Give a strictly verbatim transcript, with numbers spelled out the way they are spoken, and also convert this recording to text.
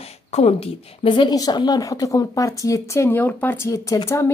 Candide. مازال ان شاء الله نحط لكم ال partie الثانية وال partie الثالثة.